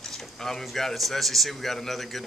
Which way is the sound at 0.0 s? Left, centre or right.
Centre.